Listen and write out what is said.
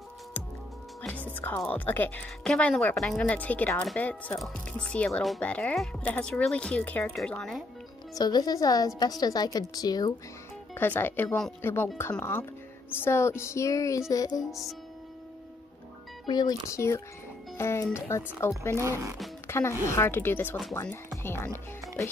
What is this called? Okay, I can't find the word, but I'm gonna take it out of it so you can see a little better. But it has really cute characters on it. So this is as best as I could do because it won't come off. So here is it. Really cute. And let's open it. Kind of hard to do this with one hand. But